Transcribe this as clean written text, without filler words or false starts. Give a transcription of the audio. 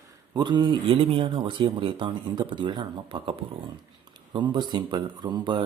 ஒரு எளிமையான வசிய முறையை தான் இந்த பதிவில் நம்ம பார்க்க போகிறோம். ரொம்ப சிம்பிள், ரொம்ப